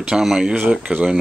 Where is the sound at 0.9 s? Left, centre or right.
Right.